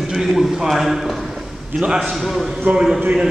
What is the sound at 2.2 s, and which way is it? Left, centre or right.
Speech, centre.